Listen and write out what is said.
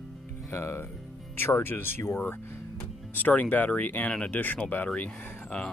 Charges your starting battery and an additional battery.